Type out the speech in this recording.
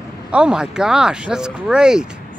Oh my gosh, that's great.